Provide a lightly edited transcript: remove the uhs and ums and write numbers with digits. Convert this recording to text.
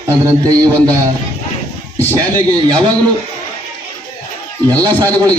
ಅದರಂತೆ ಈ ಒಂದು ಶಾಲೆಗೆ ಯಾವಾಗಲೂ ಎಲ್ಲ ಶಾಲೆಗಳಿಗೆ.